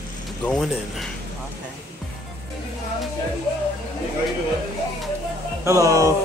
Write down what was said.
Going in. Okay. Hello.